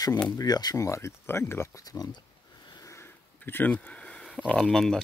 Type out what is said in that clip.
11 یاشیم وار ایدی دا انقلاب قوتولاندا. بیر گون آلماندا.